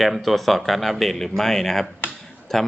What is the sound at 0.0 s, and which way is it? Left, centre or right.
Speech, centre.